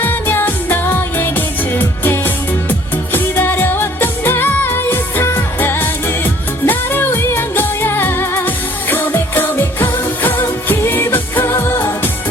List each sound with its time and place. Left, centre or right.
0.0 s music: left
5.5 s music of asia: left
6.7 s music: left
10.7 s music of asia: left